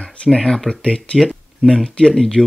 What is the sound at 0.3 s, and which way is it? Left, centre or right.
Speech, left.